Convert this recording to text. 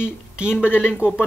3 बजे link open.